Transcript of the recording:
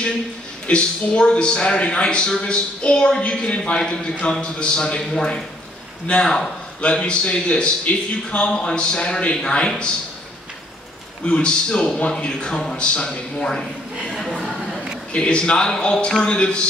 Is for the Saturday night service, or you can invite them to come to the Sunday morning. Now, let me say this. If you come on Saturday night, we would still want you to come on Sunday morning. Okay, it's not an alternative.